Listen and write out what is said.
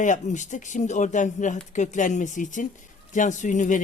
Yapmıştık. Şimdi oradan rahat köklenmesi için can suyunu verelim.